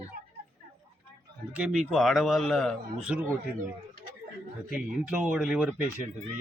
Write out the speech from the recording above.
అందుకే మీకు ఆడవాళ్ళ ఉసురు కొట్టింది. ప్రతి ఇంట్లో వాడు లివర్ పేషెంట్.